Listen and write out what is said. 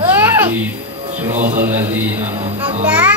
Mustaqim. Siratal ladzina an'amta.